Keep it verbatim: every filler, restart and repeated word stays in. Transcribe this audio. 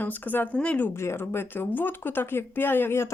Вам сказати, не люблю я робити обводку, так як я, я, я.